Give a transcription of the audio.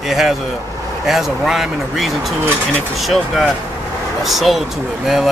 It has a rhyme and a reason to it, and it for sure got a soul to it, man.